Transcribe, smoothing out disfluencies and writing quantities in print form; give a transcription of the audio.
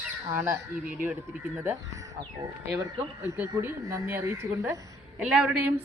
ആണ് ഈ വീഡിയോ എടുത്തിരിക്കുന്നത്. അപ്പോൾ ഏവർക്കും ഒരിക്കൽ കൂടി നന്ദി അറിയിച്ചുകൊണ്ട് എല്ലാവരുടെയും.